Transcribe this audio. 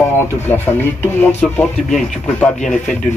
Toute la famille, tout le monde se porte bien et tu prépares bien les fêtes de